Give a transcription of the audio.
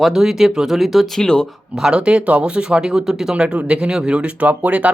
পদ্ধতিতে প্রচলিত ছিল ভারতে? তো অবশ্যই সঠিক উত্তরটি তোমরা একটু দেখে নিও ভিডিওটি স্টপ করে।